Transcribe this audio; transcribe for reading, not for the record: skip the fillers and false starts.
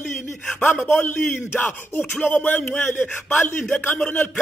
Bahamba bolinda ukuthula komoya engcwele, balinde ekamerweni.